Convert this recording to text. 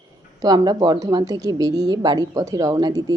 তো আমরা বর্ধমান থেকে বেরিয়ে বাড়ির পথে রওনা দিতে।